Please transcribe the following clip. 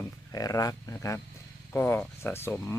ใครรักนะครับ ก็สะสม